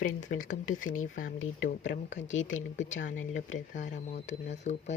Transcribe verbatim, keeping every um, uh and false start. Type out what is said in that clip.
Friends, welcome to Cine Family two. ప్రముఖ G Telugu ఛానల్లో ప్రసారమవుతున్న super.